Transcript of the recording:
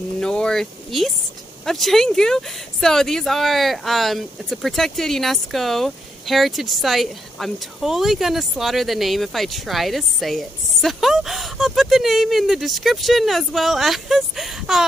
Northeast of Canggu. So these are, it's a protected UNESCO heritage site. I'm totally gonna slaughter the name if I try to say it. So I'll put the name in the description as well as